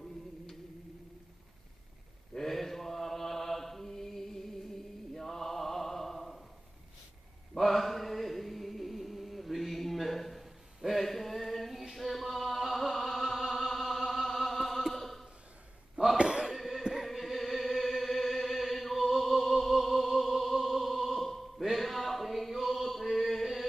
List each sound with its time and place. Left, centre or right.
2.3 s mantra: centre
7.5 s chant: centre
16.2 s a sound: centre
16.5 s music: centre